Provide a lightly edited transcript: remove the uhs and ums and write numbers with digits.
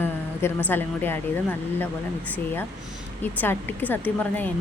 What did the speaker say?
ഗരം മസാലയും കൂടി ആഡ് ചെയ്ത് നല്ലപോലെ മിക്സ് ചെയ്യുക. ഈ ചട്ടിക്ക് സത്യം പറഞ്ഞാൽ.